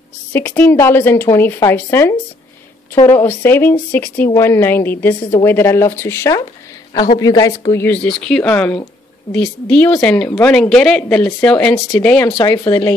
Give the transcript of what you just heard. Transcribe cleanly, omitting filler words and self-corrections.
$16.25. Total of savings, $61.90. This is the way that I love to shop. I hope you guys could use this these deals and run and get it. The sale ends today. I'm sorry for the late.